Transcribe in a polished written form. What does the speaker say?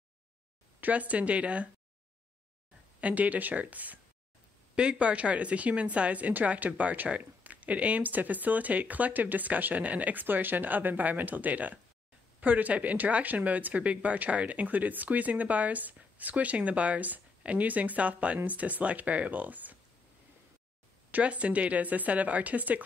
Dressed in Data, and Data Shirts. Big Bar Chart is a human-sized interactive bar chart. It aims to facilitate collective discussion and exploration of environmental data. Prototype interaction modes for Big Bar Chart included squeezing the bars, squishing the bars, and using soft buttons to select variables. Dressed in Data is a set of artistic